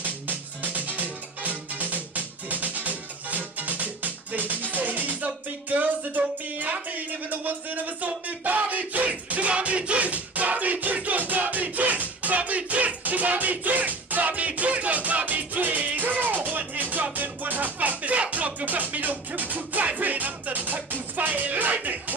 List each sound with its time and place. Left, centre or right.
0.6 s music: right
21.7 s speech: right